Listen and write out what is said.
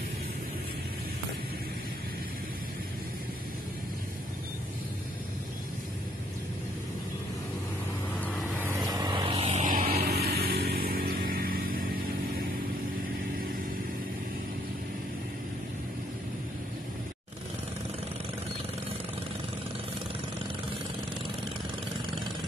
(no speech)